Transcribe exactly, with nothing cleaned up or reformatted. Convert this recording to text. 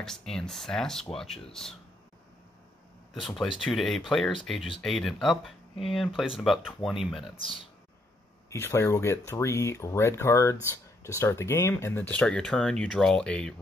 And Sasquatches. This one plays two to eight players, ages eight and up, and plays in about twenty minutes. Each player will get three red cards to start the game, and then to start your turn, you draw a